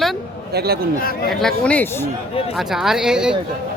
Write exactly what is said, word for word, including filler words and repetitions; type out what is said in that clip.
এক লাখ উনিশ। এক লাখ উনিশ। আচ্ছা, আর এই এই-